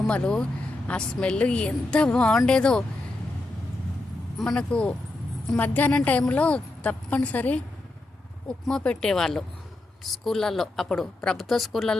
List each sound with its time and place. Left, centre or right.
0.1 s a woman's voice: centre
4.5 s a woman's voice: centre
5.5 s a woman's voice: left
8.4 s a woman's voice: centre